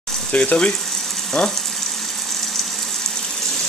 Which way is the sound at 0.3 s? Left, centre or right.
Left.